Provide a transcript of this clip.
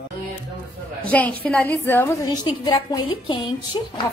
Gente, finalizamos. A gente tem que virar com ele quente.